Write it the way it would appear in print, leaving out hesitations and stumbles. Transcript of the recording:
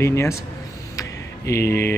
Líneas. Y